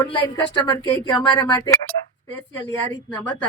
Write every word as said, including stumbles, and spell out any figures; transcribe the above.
Online customer કહે કે અમારા માટે સ્પેશિયલી આ રીતના બતાવો.